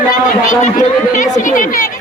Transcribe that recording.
বাগান ছেড়ে বেরিয়ে আসুন।